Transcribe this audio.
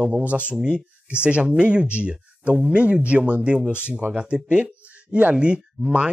Então vamos assumir que seja meio-dia. Então meio-dia eu mandei o meu 5-HTP e ali mais